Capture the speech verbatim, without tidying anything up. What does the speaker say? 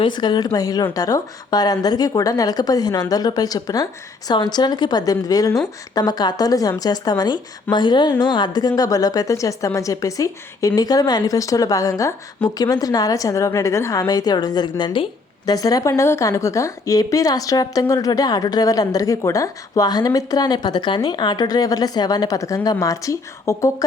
వయసు కలిగిన మహిళలు ఉంటారో వారందరికీ కూడా నెలకు పదిహేను వందల రూపాయలు చొప్పున సంవత్సరానికి పద్దెనిమిది వేలను తమ ఖాతాలో జమ చేస్తామని, మహిళలను ఆర్థికంగా బలోపేతం చేస్తామని చెప్పేసి ఎన్నికల మేనిఫెస్టోలో భాగంగా ముఖ్యమంత్రి నారా చంద్రబాబు నాయుడు గారు హామీ అయితే ఇవ్వడం జరిగిందండి. దసరా పండుగ కానుకగా ఏపీ రాష్ట్ర వ్యాప్తంగా ఉన్నటువంటి ఆటో డ్రైవర్లందరికీ కూడా వాహనమిత్ర అనే పథకాన్ని ఆటో డ్రైవర్ల సేవ అనే పథకంగా మార్చి ఒక్కొక్క